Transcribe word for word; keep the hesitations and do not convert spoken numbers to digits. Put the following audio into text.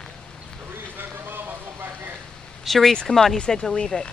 Charisse, come on. He said to leave it.